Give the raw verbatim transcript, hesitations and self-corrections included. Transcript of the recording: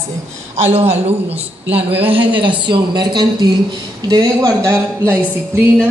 A los alumnos, la nueva generación mercantil debe guardar la disciplina.